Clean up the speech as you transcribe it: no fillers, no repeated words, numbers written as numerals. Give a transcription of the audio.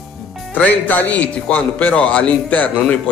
30 litri, quando però all'interno noi